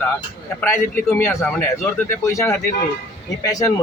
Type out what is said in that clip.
त्या प्रायस इतली कमी आसा, म्हणजे हेजो अर्थ ते पयशां खातीर न्ही, ही पॅशन.